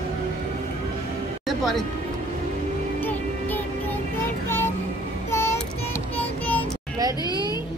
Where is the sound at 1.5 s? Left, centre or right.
Centre.